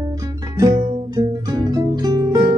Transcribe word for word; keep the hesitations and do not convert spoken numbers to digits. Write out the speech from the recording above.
(no speech)